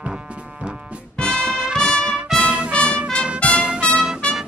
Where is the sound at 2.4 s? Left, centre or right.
Centre.